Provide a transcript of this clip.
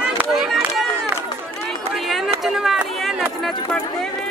نی کڑیے نچن والیے، نچ نچ پٹ دے۔